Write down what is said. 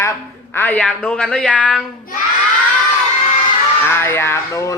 บอยากดูกันหรือยัง อยากดู